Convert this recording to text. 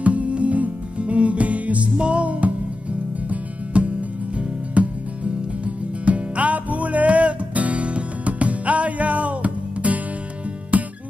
Be small. A bullet, a yell.